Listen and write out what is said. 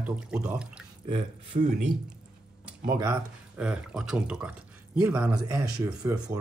Oda főni magát a csontokat. Nyilván az első.